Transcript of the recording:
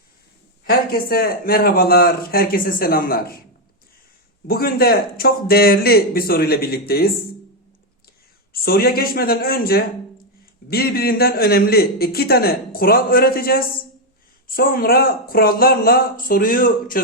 Herkese merhabalar, herkese selamlar. Bugün de çok değerli bir soruyla birlikteyiz. Soruya geçmeden önce birbirinden önemli iki tane kural öğreteceğiz. Sonra kurallarla soruyu çözeceğiz.